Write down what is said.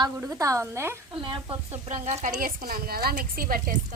బాగా ఉడుకుతా ఉంది. మినపప్పు శుభ్రంగా కడిగేసుకున్నాను కదా, మిక్సీ పట్టేసుకున్నాను.